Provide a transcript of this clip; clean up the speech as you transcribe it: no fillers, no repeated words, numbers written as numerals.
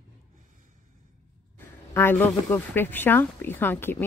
I love a good thrift shop. You can't keep me